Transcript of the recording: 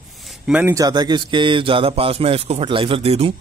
मैं नहीं चाहता कि इसके ज़्यादा पास मैं इसको फर्टिलाइज़र दे दूं।